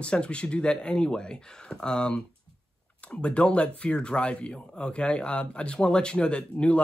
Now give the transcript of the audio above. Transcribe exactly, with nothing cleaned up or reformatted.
Sense. We should do that anyway. Um, but don't let fear drive you, okay? Uh, I just wanna let you know that New Life